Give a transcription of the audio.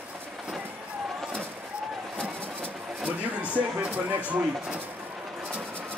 But you can save it for next week.